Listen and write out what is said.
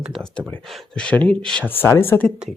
কিন্তু আসতে পারে। তো শনির সাড়ে সাতির থেকে।